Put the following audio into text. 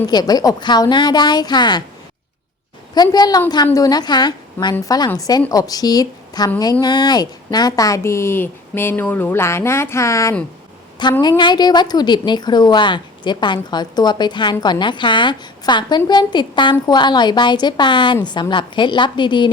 เก็บไว้อบคราวหน้าได้ค่ะ เพื่อนๆลองทำดูนะคะ มันฝรั่งเส้นอบชีสทำง่ายๆ หน้าตาดี เมนูหรูหราน่าทานทำง่ายๆด้วยวัตถุดิบในครัว เจ๊ปานขอตัวไปทานก่อนนะคะ ฝากเพื่อนๆติดตามครัวอร่อยบายเจ๊ปานสำหรับเคล็ดลับดีๆ